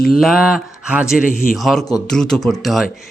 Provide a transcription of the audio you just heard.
লা হাজের হি হরকত দ্রুত পড়তে হয়।